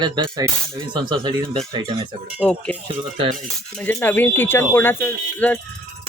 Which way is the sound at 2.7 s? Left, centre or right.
Centre.